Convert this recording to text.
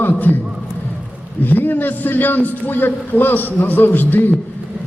Гине селянство як клас назавжди.